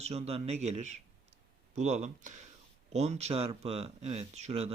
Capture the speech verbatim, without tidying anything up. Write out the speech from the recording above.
Ne gelir? Bulalım. on çarpı, evet, şurada.